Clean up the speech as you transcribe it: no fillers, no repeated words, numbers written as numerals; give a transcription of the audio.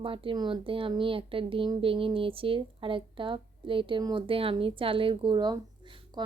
বাটির মধ্যে আমি একটা ডিম ভেঙে নিয়েছি, আর একটা প্লেটের মধ্যে আমি চালের গুঁড়ো।